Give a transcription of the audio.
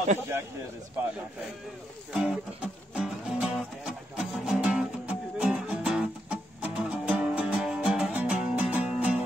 Jack did his spot, nothing.